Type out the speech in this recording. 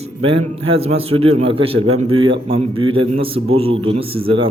Benim her zaman söylüyorum arkadaşlar, ben büyü yapmam, büyülerin nasıl bozulduğunu sizlere